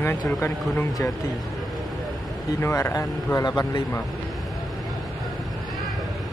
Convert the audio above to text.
Dengan julukan Gunung Jati, Hino RN 285.